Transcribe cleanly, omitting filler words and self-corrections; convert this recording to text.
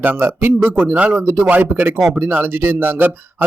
பின்பு கொஞ்ச நாள் வந்துட்டு வாய்ப்பு கிடைக்கும் அப்படின்னு அலைஞ்சிட்டே இருந்தாங்க.